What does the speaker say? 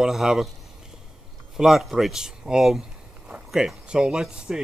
Gonna have a flat bridge. Okay, so let's see.